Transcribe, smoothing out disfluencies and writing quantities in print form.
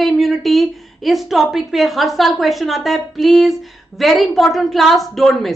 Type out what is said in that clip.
Immunity, इस topic पे हर साल क्वेश्चन आता है। Please, very important class, don't miss.